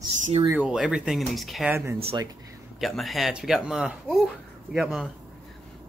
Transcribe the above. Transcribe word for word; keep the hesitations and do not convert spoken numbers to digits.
Cereal, everything in these cabinets. Like, got my hats, we got my, ooh, we got my